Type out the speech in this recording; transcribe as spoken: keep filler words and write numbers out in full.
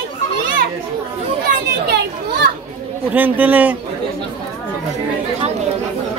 উঠেন তেলে।